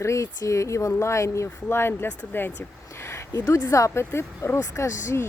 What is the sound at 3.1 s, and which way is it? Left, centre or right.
A woman's voice, left.